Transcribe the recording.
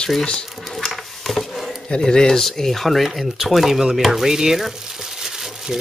And it is a 120 millimeter radiator. Here